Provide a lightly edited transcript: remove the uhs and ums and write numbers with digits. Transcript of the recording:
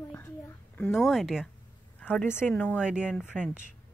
Idea. No idea. How do you say no idea in French?